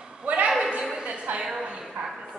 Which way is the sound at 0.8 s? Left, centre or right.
Right.